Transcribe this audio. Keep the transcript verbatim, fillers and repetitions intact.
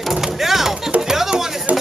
Now, the other one is.